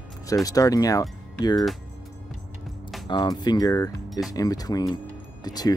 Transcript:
So starting out, your finger is in between the two